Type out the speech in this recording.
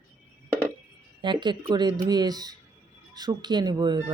এক এক করে ধুয়ে শুকিয়ে নেব এবার।